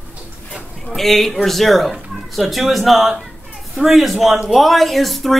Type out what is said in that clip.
8, or 0. So 2 is not. 3 is 1. Why is 3